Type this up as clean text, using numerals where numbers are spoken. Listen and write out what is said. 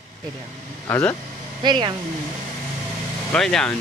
फेरि आउने। हजुर? फेरि आउने। कहिले आउने?